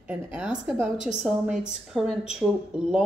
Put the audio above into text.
And ask about your soulmate's current true